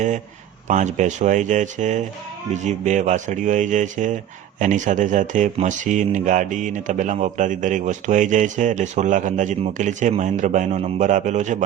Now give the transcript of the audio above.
પાંચ ભેંસો આવી જાય છે, બીજી બે વાસળીઓ આવી જાય છે. એની સાથે સાથે મશીન, ગાડી અને તબેલામાં વપરાતી દરેક વસ્તુ આવી જાય છે. એટલે 16 લાખ અંદાજિત મૂકેલી છે. મહેન્દ્રભાઈનો નંબર આપેલો છે.